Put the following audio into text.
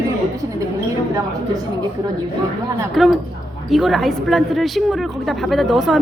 못 드시는데 백미를 부담 없이 드시는 게 그런 이유 중에 또 하나고요. 그럼 이거를 아이스 플란트를 식물을 거기다 밥에다 넣어서.